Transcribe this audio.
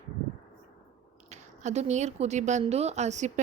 ಅದು ನೀರು ಕುದಿ ಬಂದು ಆ ಸಿಪ್ಪೆ.